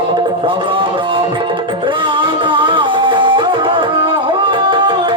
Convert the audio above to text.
Rama Rama Rama Rama.